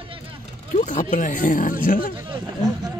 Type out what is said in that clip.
क्यों कांप रहे हैं आज?